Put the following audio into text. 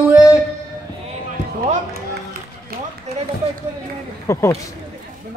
हुए। तेरे डब्बे इसको दे।